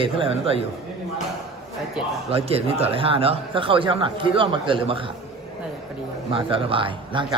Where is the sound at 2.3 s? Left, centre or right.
Right.